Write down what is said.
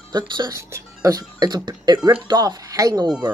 That's just, it ripped off Hangover.